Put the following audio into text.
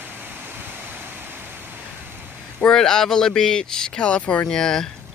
We're at Avila Beach, California.